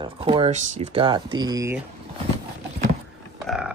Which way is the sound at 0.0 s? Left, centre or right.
Centre.